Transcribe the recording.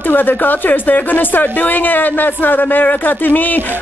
To other cultures, they're going to start doing it, and that's not America to me.